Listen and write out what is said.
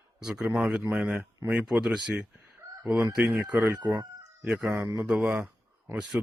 Зокрема від мене, моїй подрузі Валентині Королько, яка надала ось цю.